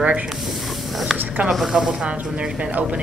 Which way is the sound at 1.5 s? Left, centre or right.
Centre.